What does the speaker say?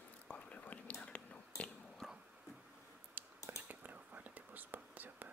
Qua volevo eliminare il muro perché volevo fare tipo spazio per.